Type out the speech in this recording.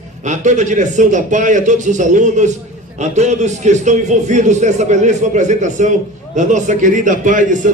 A toda a direção da PAI, a todos os alunos, a todos que estão envolvidos nessa belíssima apresentação da nossa querida PAI de Santa.